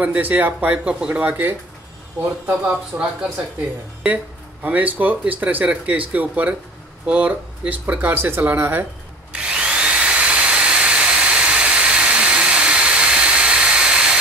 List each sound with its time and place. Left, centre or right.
0.0 s speech: right
2.6 s speech: centre
4.6 s speech: right
9.3 s drill: centre